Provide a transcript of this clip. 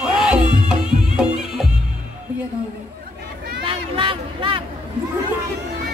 Piye to? Lang lang lang.